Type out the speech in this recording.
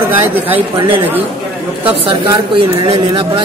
गाय दिखाई पड़ने लगी, तब सरकार को ये निर्णय लेना पड़ा।